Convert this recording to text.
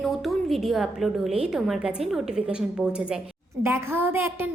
নতুন video upload হলেই তোমার কাছে নোটিফিকেশান পৌঁছে যায়। দেখা হবে একটা।